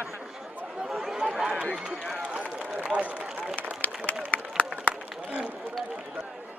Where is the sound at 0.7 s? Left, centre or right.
Centre.